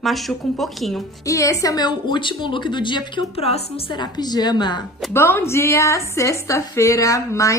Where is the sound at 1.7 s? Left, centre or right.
Left.